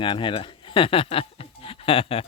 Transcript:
งานให้ละ